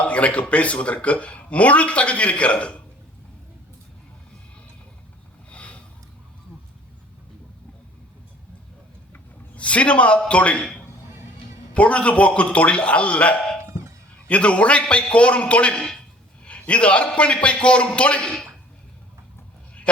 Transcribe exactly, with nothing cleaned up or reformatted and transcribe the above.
எனக்கு பேசுவதற்கு முழு தகுதி இருக்கிறது. சினிமா தொழில் பொழுதுபோக்கு தொழில் அல்ல. இது உழைப்பை கோரும் தொழில், இது அர்ப்பணிப்பை கோரும் தொழில்.